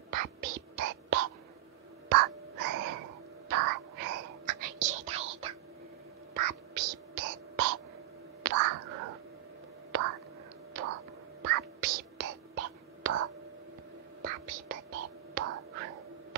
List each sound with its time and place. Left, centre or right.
0.1 s whispering: right
2.0 s a sound: right
6.3 s whispering: right
10.7 s whispering: right